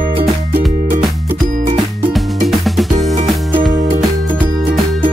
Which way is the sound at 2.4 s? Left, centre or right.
Centre.